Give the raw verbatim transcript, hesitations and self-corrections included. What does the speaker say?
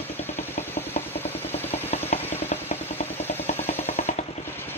(no speech)